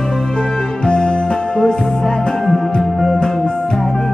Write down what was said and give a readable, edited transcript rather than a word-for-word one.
우산이 내 우산이.